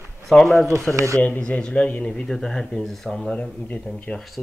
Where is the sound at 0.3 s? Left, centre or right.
Centre.